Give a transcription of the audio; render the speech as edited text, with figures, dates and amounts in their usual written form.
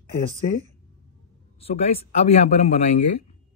ऐसे। So guys अब यहाँ पर हम बनाएंगे।